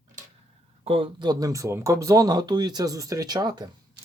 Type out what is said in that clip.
Одним словом, Кобзон готується зустрічати.